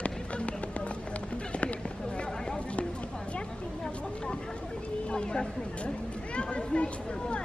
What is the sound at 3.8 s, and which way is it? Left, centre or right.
Speech, left.